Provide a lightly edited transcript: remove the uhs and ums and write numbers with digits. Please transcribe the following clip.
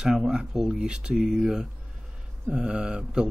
How Apple used to build